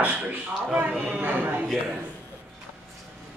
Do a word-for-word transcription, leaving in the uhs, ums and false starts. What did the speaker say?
Pastors. All right. Yeah.